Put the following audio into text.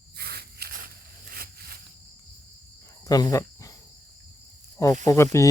ต้นก็ ออกปกติ